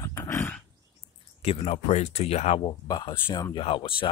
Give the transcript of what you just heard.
Giving our praise to Yahweh, Bahashem, Yahweh.